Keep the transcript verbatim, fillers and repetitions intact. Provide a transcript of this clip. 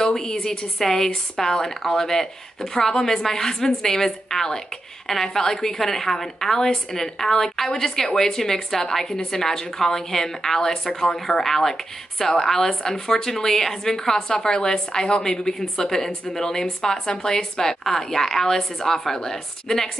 So easy to say, spell, and all of it. The problem is my husband's name is Alec, and I felt like we couldn't have an Alice and an Alec. I would just get way too mixed up. I can just imagine calling him Alice or calling her Alec. So Alice, unfortunately, has been crossed off our list. I hope maybe we can slip it into the middle name spot someplace, but uh, yeah, Alice is off our list. The next